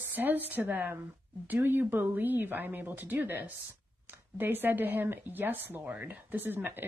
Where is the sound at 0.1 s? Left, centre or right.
Right.